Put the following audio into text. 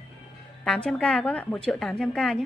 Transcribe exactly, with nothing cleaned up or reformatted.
tám trăm k các bác ạ, một triệu tám trăm k nhé.